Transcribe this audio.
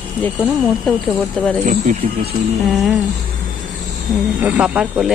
যে কোনো মুহূর্তে উঠে পড়তে পারে। হ্যাঁ, ওর পাপার কোলে।